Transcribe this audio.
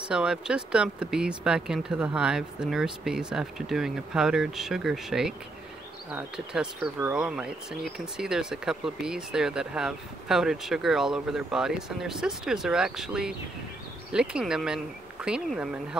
So I've just dumped the bees back into the hive, the nurse bees, after doing a powdered sugar shake to test for varroa mites. And you can see there's a couple of bees there that have powdered sugar all over their bodies, and their sisters are actually licking them and cleaning them and